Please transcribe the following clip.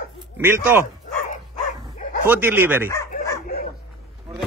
Milto, food delivery.